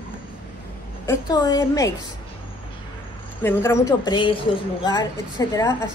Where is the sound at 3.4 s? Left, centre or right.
Centre.